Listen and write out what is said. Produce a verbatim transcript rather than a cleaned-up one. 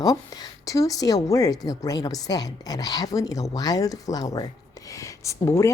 To see a world in a grain of sand and a heaven in a wild flower. 모래.